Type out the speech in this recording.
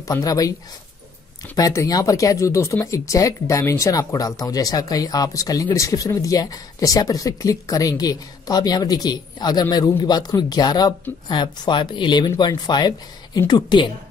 15 by 35। यहाँ पर क्या है जो दोस्तों मैं एग्जैक्ट डायमेंशन आपको डालता हूँ, जैसा कहीं आप इसका लिंक डिस्क्रिप्शन में दिया है, जैसे आप इसे क्लिक करेंगे तो आप यहाँ पर देखिए, अगर मैं रूम की बात करूँ 11.5 into 10।